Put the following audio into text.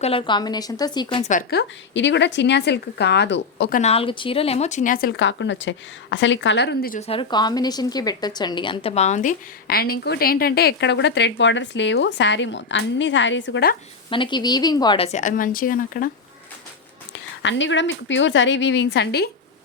Colour కాంబినేషన్తో sequence work. ఇది కూడా చిన్యా సిల్క్ కాదు. ఒక 4 చీరలు ఏమో చిన్యా సిల్క్ కాకుండా వచ్చాయి. అసలు ఈ కలర్ ఉంది చూసారు, కాంబినేషన్కి పెట్టొచ్చండి, అంత బాగుంది. అండ్ ఇంకోటి ఏంటంటే ఎక్కడ కూడా థ్రెడ్ బార్డర్స్ లేవు. శారీ అన్ని శారీస్ కూడా మనకి వీవింగ్ బార్డర్స్. అది మంచిగా అక్కడ అన్నీ కూడా మీకు ప్యూర్ జరీ వీవింగ్స్ అండి.